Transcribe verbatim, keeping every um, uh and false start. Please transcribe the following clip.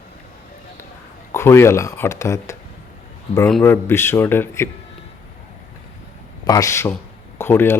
খড়িয়ালা, অর্থাৎ ব্রাহ্মণবাড়িয়া বিশ্ব রোডের এক পার্শ্ব খড়িয়ালা।